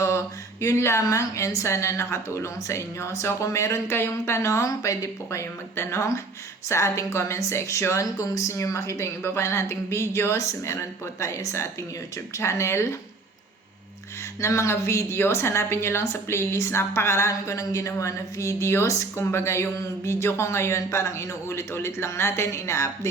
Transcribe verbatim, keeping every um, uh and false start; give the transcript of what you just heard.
Yun lamang and sana nakatulong sa inyo. So, kung meron kayong tanong, pwede po kayong magtanong sa ating comment section. Kung gusto nyo makita yung iba pa nating videos, meron po tayo sa ating YouTube channel ng mga videos. Hanapin nyo lang sa playlist. Napakarami ko nang ginawa na videos. Kumbaga yung video ko ngayon parang inuulit-ulit lang natin, ina-update.